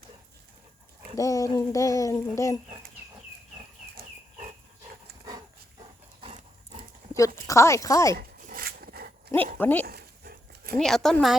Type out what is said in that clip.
เดินเดินเดิน หยุดค่อยค่อย นี่วันนี้ เอาต้นไม้